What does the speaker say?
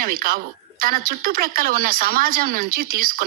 కావు. తన చుట్టుప్రక్కల ఉన్న సమాజం నుంచి తీసుకున్న.